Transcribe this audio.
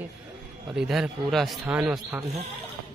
और इधर पूरा स्थान स्थान है।